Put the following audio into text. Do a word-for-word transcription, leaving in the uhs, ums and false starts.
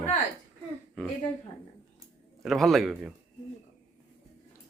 রাজ, এটাই ফাইনাল। এটা ভালো লাগবে পিউ।